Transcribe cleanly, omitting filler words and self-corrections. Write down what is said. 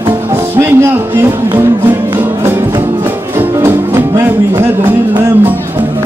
Swing out. Mary had a little lamb.